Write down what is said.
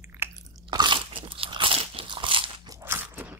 (no speech)